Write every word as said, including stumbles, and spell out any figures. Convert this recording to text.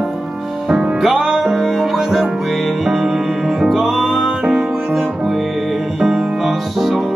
Gone with the wind, gone with the wind, var.